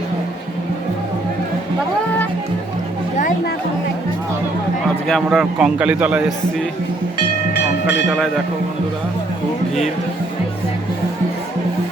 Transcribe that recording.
আজকে আমরা কঙ্কালীতলায় এসেছি। কঙ্কালীতলায় দেখো বন্ধুরা, খুব ভিড়।